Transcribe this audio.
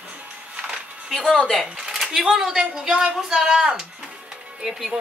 비건 오뎅. 비건 오뎅 구경해볼 사람. 이게 비건.